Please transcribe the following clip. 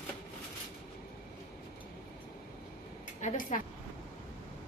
هذا.